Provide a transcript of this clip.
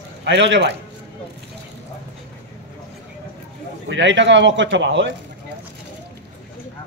Ahí lo lleváis. Cuidadito que vamos cuesta abajo, ¿eh?